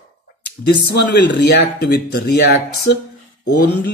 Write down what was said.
This one will react with, reacts only.